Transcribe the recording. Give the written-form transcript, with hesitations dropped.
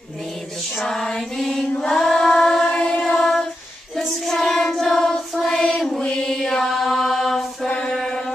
May the shining light of this candle flame we offer.